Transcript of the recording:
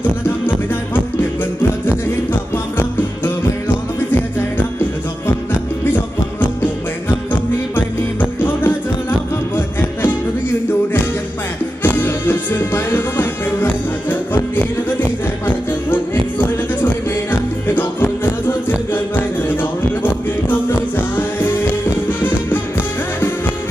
จนและทำงานไม่ได้พักเก็บเงินเพื่อเธอจะเห็นค่าความรักเธอไม่รอแล้วไม่เสียใจนะเธอชอบฟังนะไม่ชอบฟังลำโอ้แม่งามคำนี้ไปมีมันเอาได้เธอแล้วครับเปิดแอร์แต่เธอก็ยืนดูแดดยังแปดเลิกเชื่อไปแล้วก็ไม่เป็นไรถ้าเจอคนดีแล้วก็ดีใจไปเจอคนเองสวยแล้วก็ช่วยไม่ได้ไปขอบคุณนะแล้วโทษเธอเกินไปเธอบอกระบบเกินต้องด้วยใจ